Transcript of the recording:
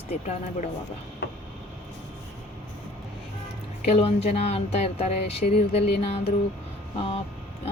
ಪ್ರಾಣ ಬಿಡುವಾಗ. ಕೆಲವೊಂದು ಜನ ಅಂತ ಇರ್ತಾರೆ, ಶರೀರದಲ್ಲಿ ಏನಾದರೂ.